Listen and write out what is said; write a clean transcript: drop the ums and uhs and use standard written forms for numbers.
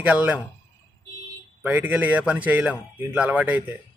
వెళ్ళలేము, బయటికి వెళ్ళి ఏ పని చేయలేము దీంట్లో అలవాటు అయితే.